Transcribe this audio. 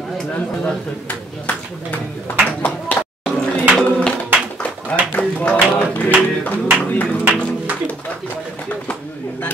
Happy birthday to you.